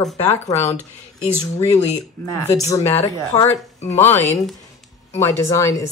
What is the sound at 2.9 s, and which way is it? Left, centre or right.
Speech, left.